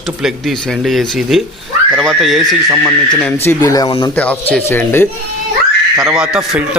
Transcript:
Plug తీసేయండి ఏసీది. తర్వాత ఏసీకి సంబంధించిన ఎంసీబీలు ఏమన్నా ఉంటే ఆఫ్ చేసేయండి. తర్వాత ఫిల్టర్.